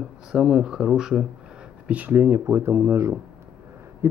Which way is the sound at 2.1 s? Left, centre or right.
Right.